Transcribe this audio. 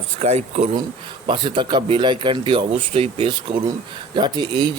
Subscribe করুন, পাশে থাকা বেল আইকনটি অবশ্যই প্রেস করুন, যাতে এই।